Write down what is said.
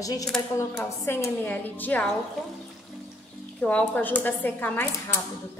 A gente vai colocar os 100 ml de álcool, que o álcool ajuda a secar mais rápido, tá?